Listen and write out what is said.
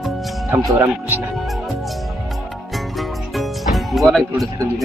थांबतो. रामकृष्ण. बोला थोडस.